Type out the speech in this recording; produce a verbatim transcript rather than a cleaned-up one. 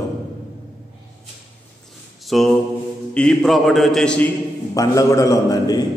So ఈ property వచ్చేసి బండ్లగూడలో ఉందండి.